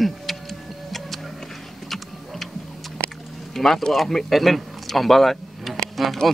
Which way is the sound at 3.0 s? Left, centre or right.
Left.